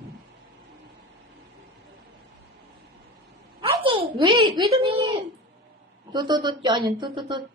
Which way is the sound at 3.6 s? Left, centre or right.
Right.